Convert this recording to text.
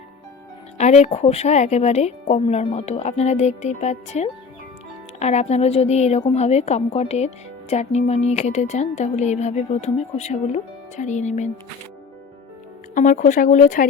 আর এর খোসা একেবারে কমলার মতো, আপনারা দেখতেই পাচ্ছেন। আর আপনারা যদি এরকমভাবে কামকটের চাটনি বানিয়ে খেতে চান তাহলে এভাবে প্রথমে খোসাগুলো ছাড়িয়ে নেবেন। আমার খোসাগুলো ছাড়িয়ে